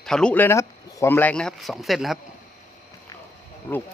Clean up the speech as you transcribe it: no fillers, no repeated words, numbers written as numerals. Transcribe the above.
ทะลุเลยนะครับ ความแรงนะครับสองเส้นนะครับ ลูก